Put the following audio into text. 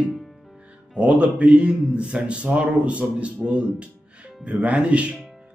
All the pains and sorrows of this world may vanish.